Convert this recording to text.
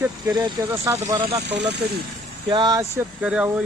शेतकरी आहे त्याचा सातबारा दाखवला तरी त्या शेतकऱ्यावर.